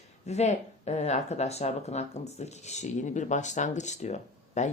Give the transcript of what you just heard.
Ve arkadaşlar bakın aklınızdaki kişi yeni bir başlangıç diyor. Ben